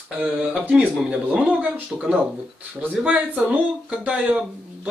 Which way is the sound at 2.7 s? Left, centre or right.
Right.